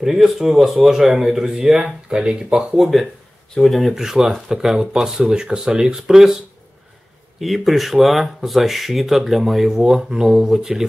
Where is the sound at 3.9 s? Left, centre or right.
Centre.